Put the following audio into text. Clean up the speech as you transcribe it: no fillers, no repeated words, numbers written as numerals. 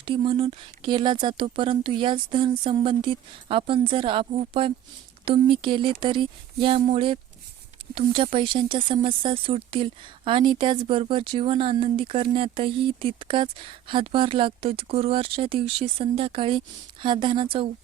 म्हणून केला जातो, परंतु याच धन संबंधित आपण जर उपाय तुम्ही केले तरी यामुळे तुमच्या पैशांच्या समस्या सुटतील आणि त्याचबरोबर जीवन आनंदी करण्यातही तितकाच हातभार लागतो. गुरुवारच्या दिवशी संध्याकाळी हा धनाचा.